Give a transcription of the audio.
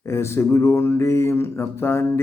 സെബുലൂണിന്റെയും നഫ്താലിന്റെയും.